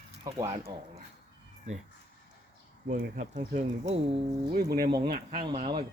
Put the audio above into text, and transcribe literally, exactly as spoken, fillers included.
ผักหวานออกนะ นี่ เบิ่งนะครับทั้งเทิงนี่โอ้ยเบิ่งในมองงะข้างมาว่า